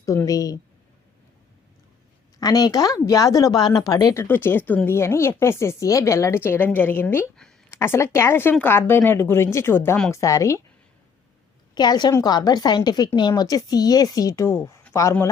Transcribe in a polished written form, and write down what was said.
అనేక వ్యాధుల బారిన పడేటట్టు చేస్తుంది అని FSSA వెల్లడి చేయడం జరిగింది. అసలు కాల్షియం కార్బోనేట్ గురించి చూద్దాం ఒకసారి. Calcium carbide scientific name వచ్చి CaC2 formula.